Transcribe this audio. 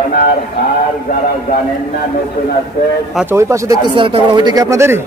আচ্ছা, ওই পাশে দেখতেছি আরেকটা ঘোড়া, ওইটা কি আপনাদেরই?